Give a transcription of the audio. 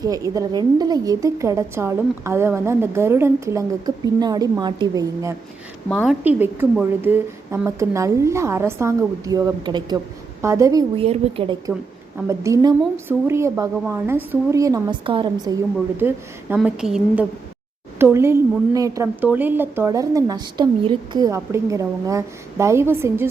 இதில் ரெண்டில் எது கிடைச்சாலும் அதை வந்து அந்த கருடன் கிழங்குக்கு பின்னாடி மாட்டி வைங்க. மாட்டி வைக்கும் பொழுது நமக்கு நல்ல அரசாங்க உத்தியோகம் கிடைக்கும், பதவி உயர்வு கிடைக்கும். நம்ம தினமும் சூரிய பகவானை சூரிய நமஸ்காரம் செய்யும் பொழுது நமக்கு இந்த தொழில் முன்னேற்றம், தொழிலில் தொடர்ந்து நஷ்டம் இருக்குது அப்படிங்கிறவங்க தயவு செஞ்சு.